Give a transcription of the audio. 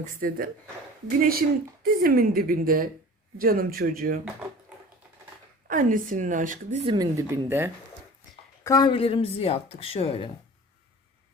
İstedim. Güneşim dizimin dibinde. Canım çocuğum. Annesinin aşkı dizimin dibinde. Kahvelerimizi yaptık şöyle.